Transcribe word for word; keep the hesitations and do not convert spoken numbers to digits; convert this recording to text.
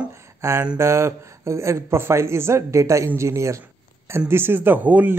and uh, profile is a data engineer. And this is the whole.